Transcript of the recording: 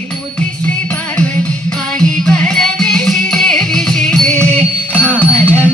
മൂർത്തി ശ്രീ പാർവതി പാഹി പരമേശി ദേവി ശിവേ.